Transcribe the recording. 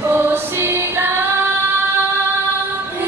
星が。